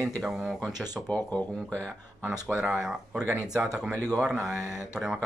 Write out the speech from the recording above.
Abbiamo concesso poco comunque a una squadra organizzata come Ligorna e torniamo a